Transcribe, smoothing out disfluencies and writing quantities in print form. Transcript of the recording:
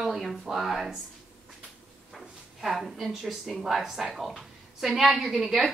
Flies have an interesting life cycle. So now you're going to go